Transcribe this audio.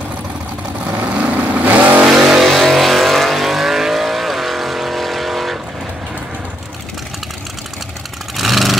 (no speech)